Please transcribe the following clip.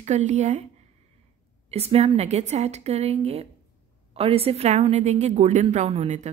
कर लिया है। इसमें हम नगेट्स ऐड करेंगे और इसे फ्राई होने देंगे गोल्डन ब्राउन होने तक।